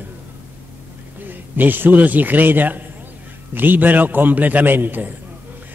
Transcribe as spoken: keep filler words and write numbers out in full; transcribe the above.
Nessuno si creda libero completamente.